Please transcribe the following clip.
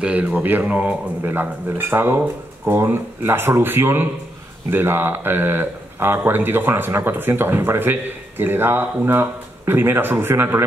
Del Gobierno del Estado con la solución de la A42 con la Nacional 400. A mí me parece que le da una primera solución al problema.